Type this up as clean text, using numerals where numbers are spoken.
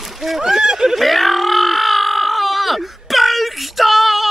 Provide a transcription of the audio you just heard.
Ja! Baugsstad!